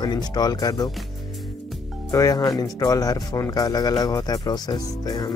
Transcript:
Uninstall कर दो। तो यहाँ अनइंस्टॉल हर फ़ोन का अलग अलग होता है प्रोसेस। तो यहाँ।